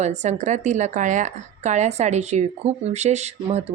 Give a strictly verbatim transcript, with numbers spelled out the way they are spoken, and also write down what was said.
पण संक्रांतीला काळ्या काळ्या साडीचे खूप विशेष महत्त्व.